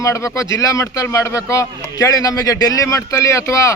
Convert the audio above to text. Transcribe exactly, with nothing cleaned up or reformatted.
ಮಾಡಬೇಕು, ಜಿಲ್ಲಾ ಮಟ್ಟದಲ್ಲಿ ಮಾಡಬೇಕು ಕೇಳಿ. ನಮಗೆ ಡೆಲ್ಲಿ ಮಟ್ಟದಲ್ಲಿ ಅಥವಾ.